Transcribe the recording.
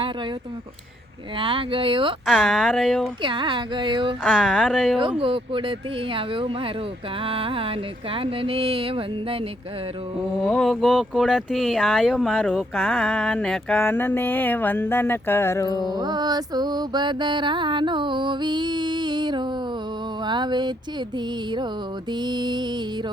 રહ્યો? તમે કહો. ક્યાં ગયો? આ રહ્યો. ક્યાં ગયો? આ રહ્યો. ગોકુળથી આવ્યો મારો કાન, કાનને વંદન કરો. ઓ ગોકુળથી આયો મારો કાન, કાનને વંદન કરો. ઓ સુભદ્રાનો વીરો આવે છે ધીરો ધીરો.